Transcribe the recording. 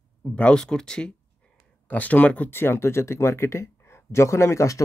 Browse করছি, customer খুঁজছি আন্তর্জাতিক মার্কেটে। যখন আমি কাস্টমার